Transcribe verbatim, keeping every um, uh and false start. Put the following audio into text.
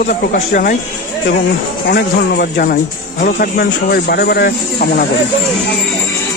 প্রকাশ জানাই এবং অনেক ধন্যবাদ জানাই। ভালো থাকবেন সবাই, বারে বারে কামনা করি।